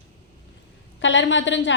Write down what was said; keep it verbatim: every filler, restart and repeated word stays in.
Colour మాత్రం చాలా.